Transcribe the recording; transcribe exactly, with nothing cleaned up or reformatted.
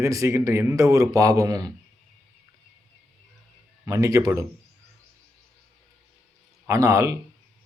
செய்கின்ற எந்த ஒரு பாவமும் மன்னிக்கப்படும். ஆனால்.